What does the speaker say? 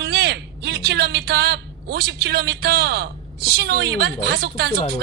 님 1km 앞 50km 신호위반 과속단속.